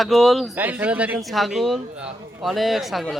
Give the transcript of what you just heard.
ছাগল, এখানে দেখেন ছাগল, অনেক ছাগল।